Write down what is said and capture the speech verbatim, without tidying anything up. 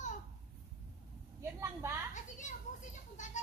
Yun lang ba? Ah, sige, ubusin niyo kung.